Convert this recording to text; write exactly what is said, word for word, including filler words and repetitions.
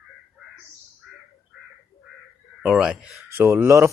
All right, so a lot of